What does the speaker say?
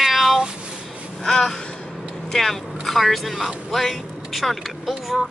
Now, damn cars in my way. I'm trying to get over.